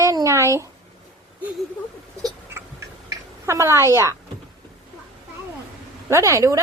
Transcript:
ล่นไง ทำอะไรอ่ะ แล้วไหนดู